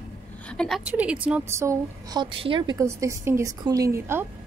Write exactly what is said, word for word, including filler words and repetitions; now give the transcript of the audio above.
And actually it's not so hot here because this thing is cooling it up.